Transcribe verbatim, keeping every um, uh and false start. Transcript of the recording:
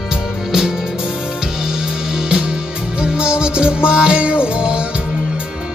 Вона не тримає його.